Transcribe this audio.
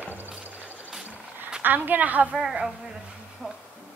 I'm going to hover over the pool.